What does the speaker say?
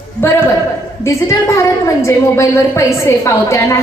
बरोबर. डिजिटल भारत म्हणजे मोबाईलवर पैसे, पावत्या नाही.